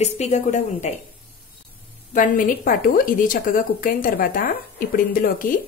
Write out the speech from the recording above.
క్రిస్పీగా కూడా ఉంటాయి. 1 మినిట్ పాటు ఇది చక్కగా కుక్ అయిన తర్వాత ఇప్పుడు ఇందులోకి